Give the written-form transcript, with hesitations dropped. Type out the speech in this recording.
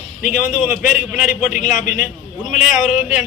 நீங்கள் வந்து உங்கள் பேருக்கு பின்னாடி போட்டுறீங்களா அப்படின்னு. உண்மையிலேயே அவர் வந்து.